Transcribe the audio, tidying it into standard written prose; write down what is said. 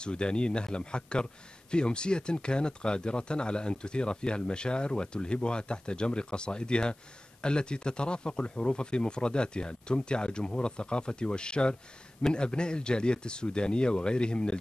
السوداني نهلة محكر في أمسية كانت قادرة على أن تثير فيها المشاعر وتلهبها تحت جمر قصائدها التي تترافق الحروف في مفرداتها، تمتع جمهور الثقافة والشعر من أبناء الجالية السودانية وغيرهم من.